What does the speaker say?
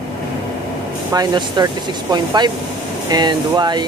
Minus 36.5 and Y.